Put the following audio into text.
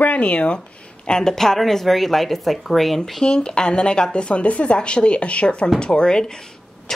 Brand new. And the pattern is very light. It's like gray and pink. And then I got this one. This is actually a shirt from Torrid.